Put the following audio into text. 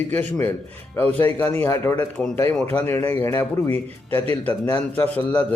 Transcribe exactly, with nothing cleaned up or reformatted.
यश मिळेल. व्यावसायिकांनी ह्या आठवड्यात कोणताही मोठा निर्णय घेण्यापूर्वी त्यातील तज्ज्ञांचा सल्ला.